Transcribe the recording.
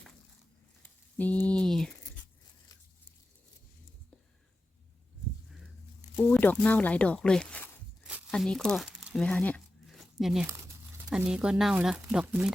นี่ อู้ดอกเน่าหลายดอกเลย อันนี้ก็เห็นไหมคะเนี่ย อันนี้ก็เน่าแล้ว ดอกมันไม่